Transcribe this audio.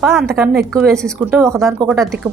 అంతకన్నా ఎక్కువ వేసేసుకుంటే ఒకదానికొకటి అతికి.